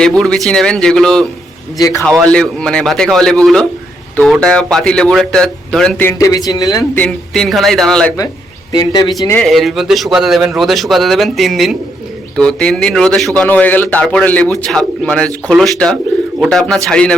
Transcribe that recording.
লেবুর বিচি নেবেন, যেগুলো যে খাওয়া লেবু মানে ভাতে খাওয়া লেবুগুলো, তো ওটা পাতি লেবুর একটা ধরেন 3টে বিচি নিলেন, তিনখানাই দানা লাগবে। 3টে বিচি নিয়ে এর মধ্যে শুকাতে দেবেন, রোদে শুকাতে দেবেন 3 দিন। তো 3 দিন রোদে শুকানো হয়ে গেলে তারপরে লেবুর ছাপ মানে খোলসটা ওটা আপনার ছাড়িয়ে নেবেন।